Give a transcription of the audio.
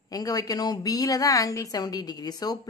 எங்கே வைக்கணும்? பியில் தான் angle 70 degree. So.